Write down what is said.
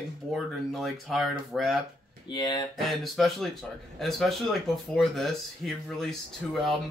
Bored and like tired of rap. Yeah. And especially like before this, he released two albums.